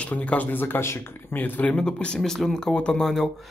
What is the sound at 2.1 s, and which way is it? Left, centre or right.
Speech, centre.